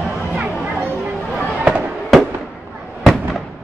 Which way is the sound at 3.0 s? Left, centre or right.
Centre.